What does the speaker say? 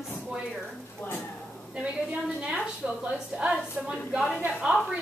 Square. Wow. Then we go down to Nashville, close to us. Someone got it at Opry.